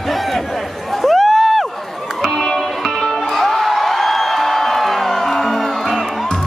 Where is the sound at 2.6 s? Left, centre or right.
Centre.